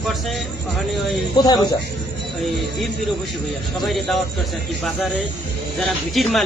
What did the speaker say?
করছে ওখানে ওই কোথায় বসে? ওই বিএনপির অফিসে বইয়া সবাই দাওয়াত করছে আর কি, বাজারে যারা ভিটির মালিক।